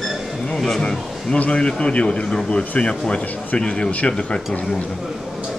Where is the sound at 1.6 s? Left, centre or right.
Left.